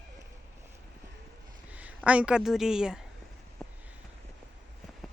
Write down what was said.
Анька дуріє.